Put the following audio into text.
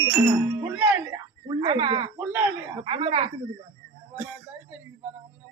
புள்ள இல்லையா? புள்ள இல்லையா? புள்ள இல்லையா? புள்ள படுத்துக்குதுங்க.